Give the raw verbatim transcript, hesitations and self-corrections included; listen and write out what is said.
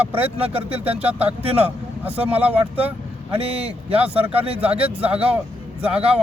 प्रयत्न करतील त्यांच्या ताकदीनं, असं मला वाटतं. आणि या सरकारने जागेच जागा जागा.